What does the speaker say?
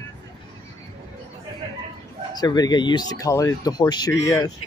Does everybody get used to calling it the Horseshoe yet?